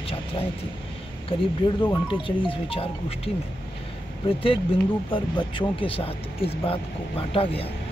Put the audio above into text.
छात्राएं थी। करीब 1.5-2 घंटे चली इस विचार गोष्ठी में प्रत्येक बिंदु पर बच्चों के साथ इस बात को बांटा गया।